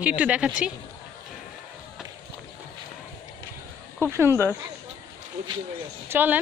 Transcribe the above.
একটু দেখাচ্ছি, খুব সুন্দর। চলেন।